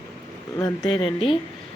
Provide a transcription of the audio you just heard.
అంతేనండి.